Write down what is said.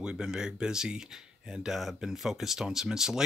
We've been very busy and been focused on some installations.